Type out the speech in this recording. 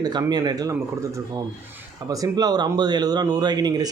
இந்த கம்மியான ரேட்டில் நம்ம கொடுத்துட்ருக்கோம். அப்போ சிம்பிளாக ஒரு 50, 70 ரூபா, 100 ரூவாய்க்கு நீங்கள் ரிஸ்க்.